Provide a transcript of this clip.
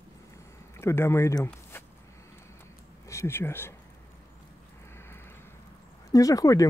Туда мы идем сейчас. Не заходим.